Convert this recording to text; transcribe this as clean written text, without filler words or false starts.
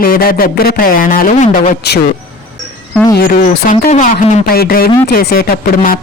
లేదా దగ్గర ప్రయాణాలు ఉండవచ్చు. మీరు సొంత వాహనంపై డ్రైవింగ్ చేసేటప్పుడు.